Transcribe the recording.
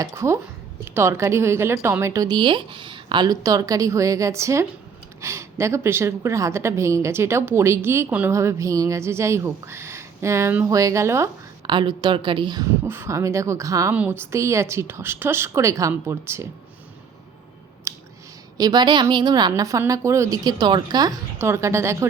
দেখো তরকারি হয়ে গেল, টমেটো দিয়ে আলুর তরকারি হয়ে গেছে। দেখো প্রেশার কুকারের হাতাটা ভেঙে গেছে, এটাও পড়ে গিয়েই কোনোভাবে ভেঙে গেছে। যাই হোক, হয়ে গেল আলুর তরকারি। উফ, আমি দেখো ঘাম মুছতেই আছি, ঠস ঠস করে ঘাম পড়ছে। এবারে আমি একদম রান্না ফান্না করে ওদিকে তরকাটা দেখো।